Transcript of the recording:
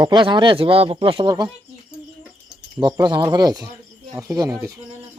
বকলাস আমারই আছে বা বকলাসটা বার কর। বকলাস আমার ঘরে আছে, অসুবিধা নেই কিছু।